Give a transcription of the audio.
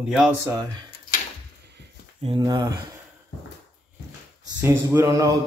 On the outside. And since we don't know